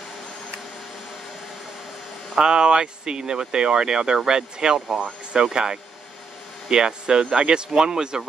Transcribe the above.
Oh, I see what they are now. They're red-tailed hawks. Okay. Yeah, so I guess one was a